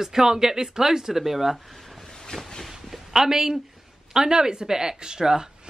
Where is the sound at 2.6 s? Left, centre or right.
Centre.